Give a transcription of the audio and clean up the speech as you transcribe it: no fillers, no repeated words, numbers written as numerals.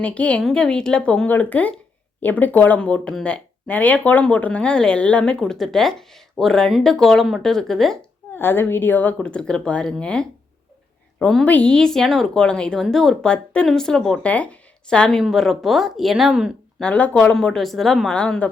இன்றைக்கி எங்கள் வீட்டில் பொங்கலுக்கு எப்படி கோலம் போட்டிருந்தேன், நிறையா கோலம் போட்டிருந்தேங்க. அதில் எல்லாமே கொடுத்துட்டேன். ஒரு 2 கோலம் மட்டும் இருக்குது, அதை வீடியோவாக கொடுத்துருக்குற பாருங்கள். ரொம்ப ஈஸியான ஒரு கோலங்க இது. வந்து ஒரு 10 நிமிஷத்தில் போட்டேன் சாமி கும்பிட்றப்போ. ஏன்னா நல்லா கோலம் போட்டு வச்சதெல்லாம் மழை வந்த.